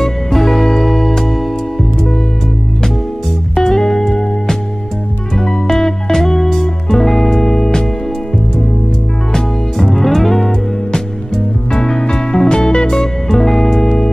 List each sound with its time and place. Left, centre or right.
0.0 s music: centre
3.5 s music: centre
9.9 s music: centre
10.9 s music: centre